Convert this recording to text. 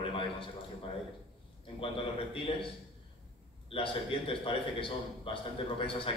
Problema de conservación para ellos. En cuanto a los reptiles, las serpientes parece que son bastante propensas a